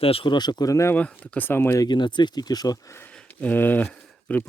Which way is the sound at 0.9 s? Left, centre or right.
Centre.